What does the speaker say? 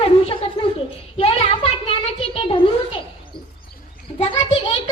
होऊ शकत नव्हते. एवढ्या अफाट ज्ञानाचे ते धनी होते. जगातील एक.